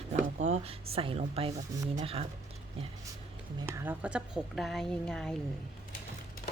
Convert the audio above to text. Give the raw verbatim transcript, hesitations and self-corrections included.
เราก็ใส่ลงไปแบบนี้นะคะ เนี่ยเห็นไหมคะ เราก็จะพกได้ง่ายๆเลย